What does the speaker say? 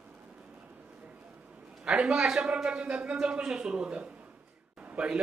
आणि मग अशा प्रकारच्या त्यातनं चौकशा सुरू होतात. पहिलं.